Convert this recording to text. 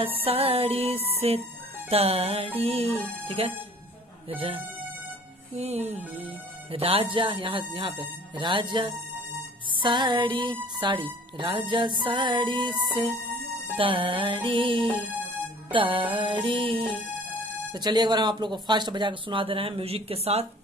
साड़ी से ताड़ी, ठीक है। राजा यहाँ पे राजा साड़ी साड़ी, राजा साड़ी से ताड़ी ताड़ी। तो चलिए एक बार हम आप लोगों को फास्ट बजा के सुना दे रहे हैं म्यूजिक के साथ।